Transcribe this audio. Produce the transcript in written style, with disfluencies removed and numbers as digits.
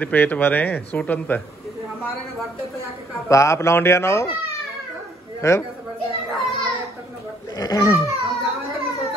पेट भरे हैं सूटन ते। हमारे में भरते तो जाके तो आप लौंडिया ना हो फिर?